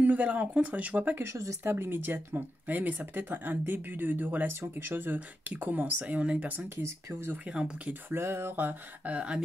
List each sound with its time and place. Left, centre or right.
0.0 s speech: right
1.2 s speech: right
1.6 s speech: right
6.8 s speech: right
7.4 s speech: centre
8.1 s speech: right; by 9.4 s centre